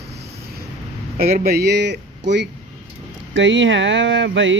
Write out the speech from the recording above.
अगर भाई ये कोई कई हैं भाई।